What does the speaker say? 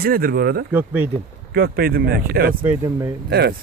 Nedir bu arada? Gökbeydin. Gökbeydin mevki. Evet. Gökbeydin. Evet.